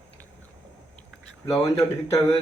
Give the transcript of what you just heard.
লবণটা ঠিকঠাক হয়েছে।